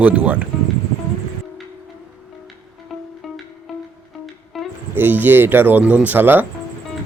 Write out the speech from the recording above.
দুয়ার। এই যে এটা রন্ধনশালা।